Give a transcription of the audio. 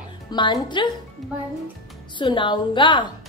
मंत्र सुनाऊंगा।